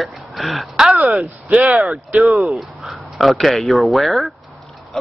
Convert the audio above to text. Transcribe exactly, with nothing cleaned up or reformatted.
I was there too. Okay, you were where?